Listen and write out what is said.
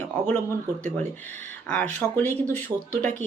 অবলম্বন করতে বলে। আর সকলেই কিন্তু সত্যটাকে।